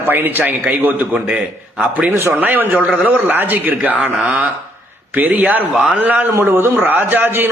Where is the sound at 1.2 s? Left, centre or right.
Centre.